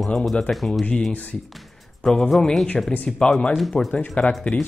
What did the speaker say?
ramo da tecnologia em si. Provavelmente a principal e mais importante característica